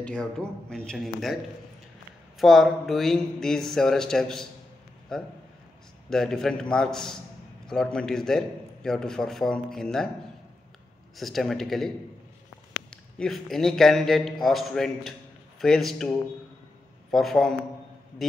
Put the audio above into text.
You have to mention in that. For doing these several steps, the different marks allotment is there. You have to perform in the systematically. If any candidate or student fails to perform.